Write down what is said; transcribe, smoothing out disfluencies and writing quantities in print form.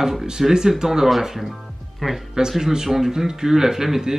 Se laisser le temps d'avoir la flemme. Oui. Parce que je me suis rendu compte que la flemme était